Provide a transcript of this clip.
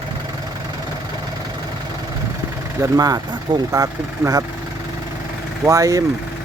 ยันมาตากงตากุบนะครับ YM